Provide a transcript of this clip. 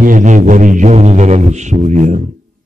Chiede guarigione dalla lussuria.